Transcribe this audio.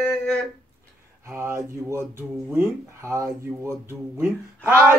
How you are doing? How you are doing? How